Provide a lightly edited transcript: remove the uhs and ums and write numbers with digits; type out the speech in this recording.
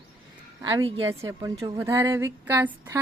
આવી ગયા છે, પણ જો વધારે વિકાસ થાય.